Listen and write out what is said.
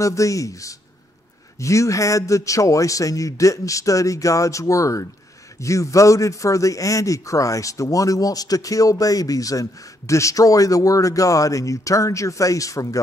Of these. You had the choice and you didn't study God's Word. You voted for the Antichrist, the one who wants to kill babies and destroy the Word of God, and you turned your face from God.